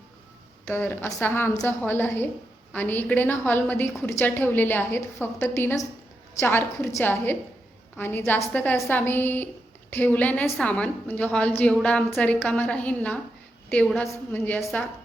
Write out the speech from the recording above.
तर असा हा आमचा हॉल आहे. आणि इकडे ना हॉलमध्ये खुर्च्या ठेवलेल्या आहेत, फक्त तीनच चार खुर्च्या आहेत आणि जास्त काय असं आम्ही ठेवलं नाही सामान. म्हणजे हॉल जेवढा आमचा रिकामा राहील ना तेवढाच म्हणजे असा.